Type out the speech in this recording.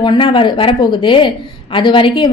ஒன்னா வரப்போகுது. அது வரைக்கும்.